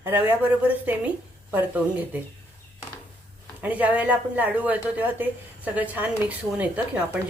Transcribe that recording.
रव्याबरोबरच ते मी परतवून घेते. आणि ज्या वेळेला आपण लाडू वळतो तेव्हा ते सगळं छान मिक्स होऊन येतं किंवा आपण.